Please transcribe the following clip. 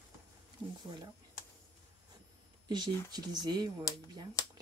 Donc voilà. J'ai utilisé, vous voyez bien,